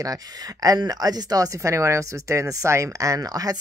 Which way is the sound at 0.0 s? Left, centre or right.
Right.